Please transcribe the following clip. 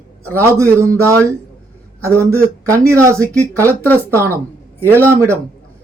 ராகு இருந்தால் அது வந்து கன்னிராசிக்கு கலத்திரஸ்தானம், 7ஆம் இடம்.